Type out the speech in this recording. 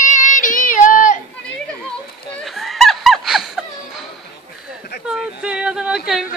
Idiot! Oh dear, they're not going.